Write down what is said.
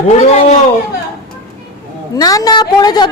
না না, পড়ে যাবে।